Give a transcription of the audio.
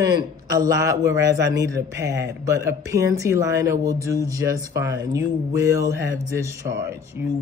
A lot, whereas I needed a pad, but a pantyliner will do just fine. You will have discharge. You